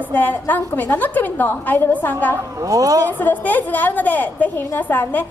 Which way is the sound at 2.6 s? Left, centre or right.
Right.